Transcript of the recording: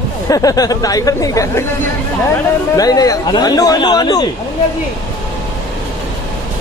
Tiger नहीं क्या? नहीं नहीं, अन्नू अन्नू अन्नू।